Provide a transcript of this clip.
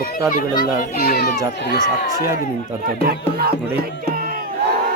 ಭಕ್ತಾದಿಗಳೆಲ್ಲ ಈ ಒಂದು ಜಾತ್ರೆಗೆ ಸಾಕ್ಷಿಯಾಗಿ ನಿಂತಂಥದ್ದು ನೋಡಿ.